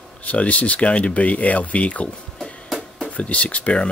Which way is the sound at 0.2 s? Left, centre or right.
Left.